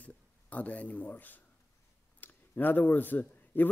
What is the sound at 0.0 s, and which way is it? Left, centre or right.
Speech, left.